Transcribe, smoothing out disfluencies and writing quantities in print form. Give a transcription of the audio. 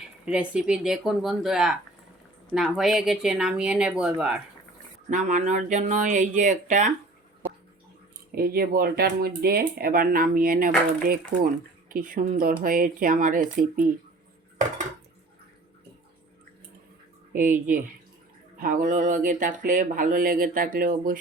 Recipe দেখুন বন্ধুরা, না হয়ে গেছে, নামিয়ে নেব এবার। নামানোর জন্য এই যে একটা, এই যে বলটার মধ্যে এবার নামিয়ে নেব। দেখুন কি সুন্দর হয়েছে আমার রেসিপি। এই যে ভালো লেগে থাকলে অবশ্যই।